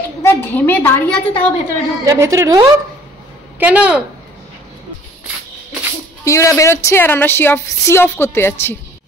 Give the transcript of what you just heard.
ঘেমে দাঁড়িয়ে আছে, তাও ভেতরে ঢুক। যা ভেতরে ঢোক। কেন? পিউরা বেরোচ্ছে আর আমরা সি অফ করতে যাচ্ছি।